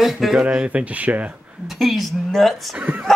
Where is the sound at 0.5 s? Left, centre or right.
Right.